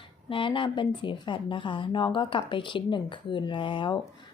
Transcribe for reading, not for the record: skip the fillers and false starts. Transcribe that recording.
แนะนำเป็นสีแฟลชนะคะ น้องก็กลับไปคิดหนึ่งคืนแล้ว